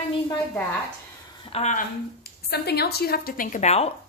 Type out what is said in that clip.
I mean by that, something else you have to think about.